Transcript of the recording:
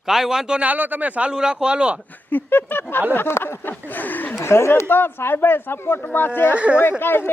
કાંઈ વાંધો ના, હાલો તમે ચાલુ રાખો, હાલો. હવે તો સાહેબ સપોર્ટમાં છે, કોઈ કાંઈ.